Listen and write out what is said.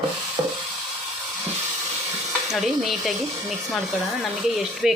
ನೋಡಿ, ನೀಟಾಗಿ ಮಿಕ್ಸ್ ಮಾಡ್ಕೊಳ್ಳೋಣ. ನಮಗೆ ಎಷ್ಟು ಬೇಕು.